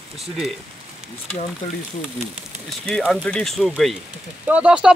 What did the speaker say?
इसलिए इसकी अंतड़ी सूख गई, इसकी अंतड़ी सूख गई। तो दोस्तों।